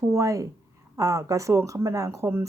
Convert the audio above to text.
ช่วย กระทรวงคมนาคม